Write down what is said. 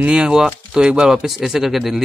नहीं हुआ तो एक बार वापस ऐसे करके देख।